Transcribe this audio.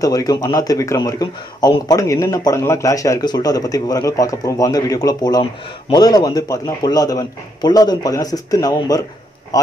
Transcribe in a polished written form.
வரைக்கும் அண்ணாத்த விக்ரம் வரைக்கும் அவங்க படம் என்னென்ன படங்கள்லாம் கிளாஷாக இருக்குது சொல்லிட்டு அதை பற்றி விவரங்கள் பார்க்க போகிறோம். வாங்க வீடியோக்குள்ளே போகலாம். முதல்ல வந்து பார்த்தீங்கன்னா பொல்லாதவன் பார்த்தீங்கன்னா 6 நவம்பர்.